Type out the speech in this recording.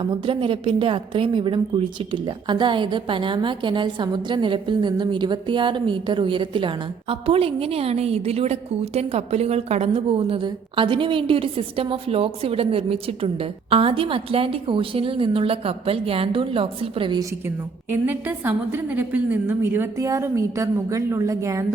സമുദ്രനിരപ്പിന്റെ അത്രയും ഇവിടം കുഴിച്ചിട്ടില്ല. അതായത് പനാമ കനാൽ സമുദ്രനിരപ്പിൽ നിന്നും 26 മീറ്റർ ഉയരത്തിലാണ്. അപ്പോൾ എങ്ങനെയാണ് ഇതിലൂടെ കൂറ്റൻ കപ്പലുകൾ കടന്നുപോകുന്നത്? അതിനുവേണ്ടി ഒരു system of locks ഇവിടെ നിർമ്മിച്ചിട്ടുണ്ട്. ആദ്യം അറ്റ്ലാന്റിക് ഓഷ്യനിൽ നിന്നുള്ള കപ്പൽ ഗാന്തൂൺ ലോക്സിൽ പ്രവേശിക്കുന്നു. എന്നിട്ട് സമുദ്രനിരപ്പിൽ നിന്നും 26 മീറ്റർ മുകളിലുള്ള ഗാന്തൂൺ